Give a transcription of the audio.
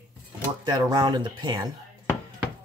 Work that around in the pan.